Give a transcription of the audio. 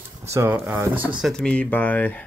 So this was sent to me by